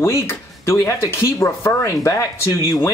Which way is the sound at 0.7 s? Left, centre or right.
Left.